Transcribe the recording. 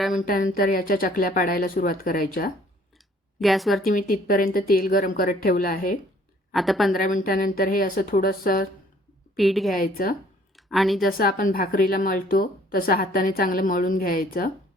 मिनिटानंतर याच्या चकल्या पाडायला सुरुवात करायच्या. गॅसवरती मी तिथपर्यंत तेल गरम करत ठेवलं आहे. आता 15 मिनिटानंतर हे असं थोडंसं पीठ घ्यायचं आणि जसं आपण भाकरीला मळतो तसं हाताने चांगलं मळून घ्यायचं.